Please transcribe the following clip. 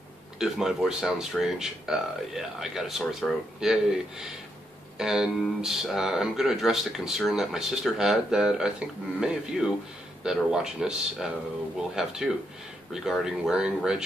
If my voice sounds strange, yeah, I got a sore throat. Yay. And I'm going to address the concern that my sister had that I think many of you that are watching this will have too, regarding wearing red.